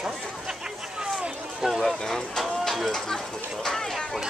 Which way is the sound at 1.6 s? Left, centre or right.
Centre.